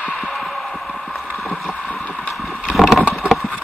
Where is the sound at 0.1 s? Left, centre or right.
Centre.